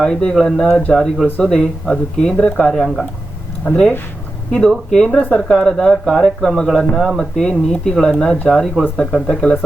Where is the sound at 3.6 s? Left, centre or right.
Centre.